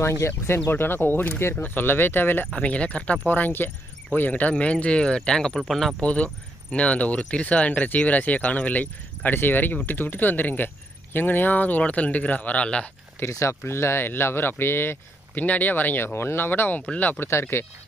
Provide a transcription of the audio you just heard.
வாங்கி உசேன் போல்ட்டுனா ஓடிக்கிட்டே இருக்கணும். சொல்லவே தேவையில்லை, அவங்களே கரெக்டாக போகிறாங்க. போய் எங்கிட்ட மேய்ஞ்சு டேங்கை புல் பண்ணால் போதும். இன்னும் அந்த ஒரு திரிசா என்ற ஜீவராசியை காணவில்லை. கடைசி வரைக்கும் விட்டுட்டு விட்டுட்டு வந்துடுங்க. எங்கனையாவது ஒரு இடத்துல நின்றுக்கிறா வரால திரிசா பிள்ளை எல்லா பேரும் அப்படியே பின்னாடியே வரீங்க. ஒன்றை விட அவன் பிள்ளை அப்படித்தான் இருக்குது.